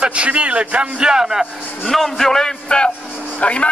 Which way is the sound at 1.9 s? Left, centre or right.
Centre.